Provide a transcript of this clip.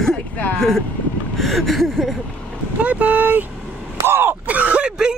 Like that. Bye-bye. Oh, I banged.